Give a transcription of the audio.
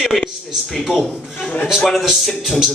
Seriousness, people. It's one of the symptoms.